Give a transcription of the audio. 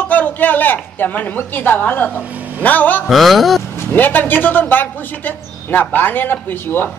કરું કે લે? તે મને મૂકી દાવ, હાલો તો. ના હો, મેં તને કીધું તું ને બાર પૂછ્યું તે? ના, બાને ન પૂછ્યું હો.